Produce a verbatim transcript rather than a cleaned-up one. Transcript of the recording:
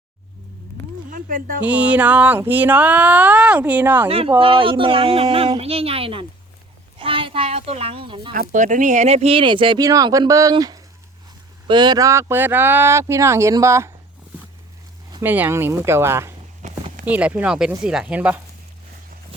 มันเป็นตา พี่น้อง พี่น้อง พี่น้องอีพ่ออีแม่ นั่นใหญ่ๆนั่นทายทายเอาตัวหลังนั่น เอาเปิดอันนี้ให้ในพี่นี่เสยพี่น้องเพิ่นเบิงเปิดออกเปิดออกพี่น้องเห็นบ่แม่นหยังนี่มึงจะว่า นี่แหละพี่น้องเป็นสิล่ะเห็นบ่